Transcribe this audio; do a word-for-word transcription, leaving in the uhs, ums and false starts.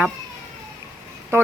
ต้น